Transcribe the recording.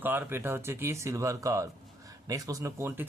Carp, এটা হচ্ছে কি? Silver carp. Next প্রশ্ন, কোনটি